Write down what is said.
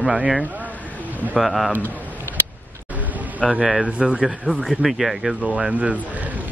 Out here, but okay, this is as good as it's gonna get because the lens is.